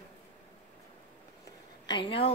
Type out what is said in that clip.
I know.